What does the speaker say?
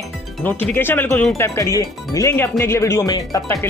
Notification bell को जरूर tap करिए। मिलेंगे अपने अगले वीडियो में, तब तक के।